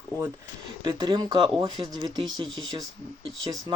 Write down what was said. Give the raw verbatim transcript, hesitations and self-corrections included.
От, підтримка Office дві тисячі шістнадцять.